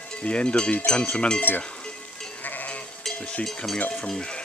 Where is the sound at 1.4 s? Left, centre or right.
Left.